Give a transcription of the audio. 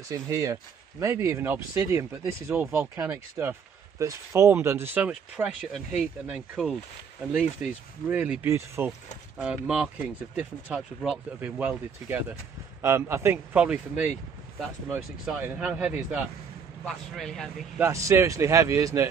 That's in here, maybe even obsidian, but this is all volcanic stuff that's formed under so much pressure and heat and then cooled and leaves these really beautiful markings of different types of rock that have been welded together. I think probably for me that's the most exciting. And how heavy is that? That's really heavy. That's seriously heavy, isn't it?